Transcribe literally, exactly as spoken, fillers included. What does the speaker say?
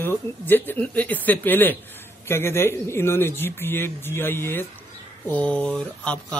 इससे पहले क्या कहते हैं, इन्होंने G P F, G I S और आपका।